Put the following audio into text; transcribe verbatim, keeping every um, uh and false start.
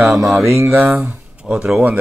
Camavinga, otro Wonder.